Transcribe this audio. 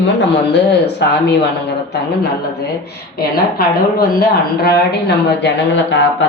நம்ம வந்து சாமி வணங்குறது தாங்க நல்லது. ஏன்னா கடவுள் வந்து அன்றாடி நம்ம ஜனங்களை.